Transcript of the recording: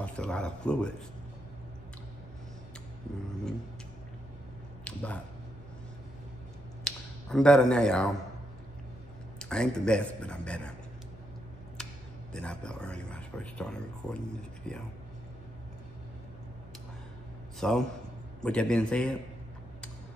Lost a lot of fluids. But I'm better now, y'all. I ain't the best, but I'm better than I felt earlier when I first started recording this video. So, with that being said,